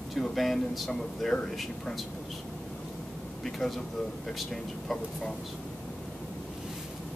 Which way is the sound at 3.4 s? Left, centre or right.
Centre.